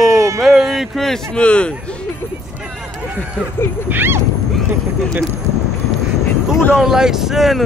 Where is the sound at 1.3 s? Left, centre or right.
Centre.